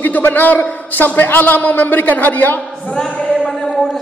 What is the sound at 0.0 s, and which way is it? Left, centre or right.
A man's voice, left.